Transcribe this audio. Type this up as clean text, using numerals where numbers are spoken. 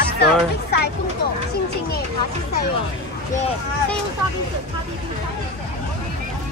Store. 빅사이 콩고 싱싱해 맛있어요. 예, 새우 서비스, 바비큐 서비스.